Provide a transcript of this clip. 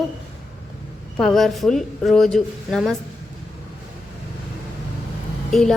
Powerful రోజు. ఇలా.